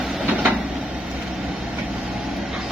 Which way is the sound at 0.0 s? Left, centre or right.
Centre.